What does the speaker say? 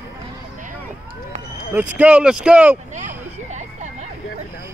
Let's go, let's go.